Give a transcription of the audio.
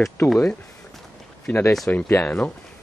Aperture, fino adesso è in piano.